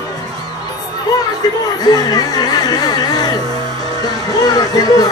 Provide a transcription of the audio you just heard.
Hey, hey, hey, hey.